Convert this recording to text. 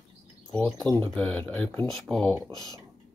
Ford Thunderbird Open Sports.